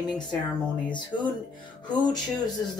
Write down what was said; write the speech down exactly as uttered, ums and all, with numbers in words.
Naming ceremonies. Who, who chooses